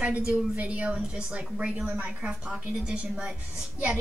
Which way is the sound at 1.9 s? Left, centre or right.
Right.